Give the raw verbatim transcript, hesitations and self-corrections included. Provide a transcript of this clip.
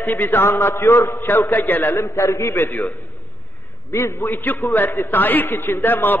Bize anlatıyor, şevke gelelim, tergib ediyor. Biz bu iki kuvvetli saik içinde.